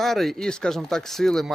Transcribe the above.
І, скажімо так, сили.